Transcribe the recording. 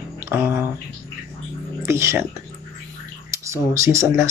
patient. So, since an last